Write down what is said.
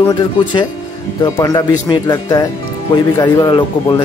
Kilometre कुछ है, तो 15-20 मिनट लगता है। कोई भी गाड़ी वाला लोग को बोलने।